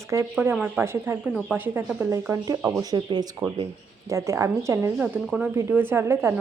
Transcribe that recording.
Subscribe করে আমার পাশে থাকবেন ও পাশে থাকা বেল আইকনটি অবশ্যই প্রেস করবেন, যাতে আমি চ্যানেলে নতুন কোনো ভিডিও ছাড়লে তার।